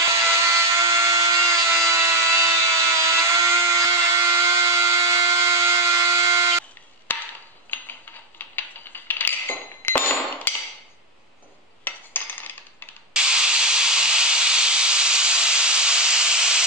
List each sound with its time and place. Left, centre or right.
0.1 s a sound: right
7.1 s a sound: left
7.7 s mechanisms: left
8.4 s coin: left
11.8 s cutlery: left
13.1 s steam: centre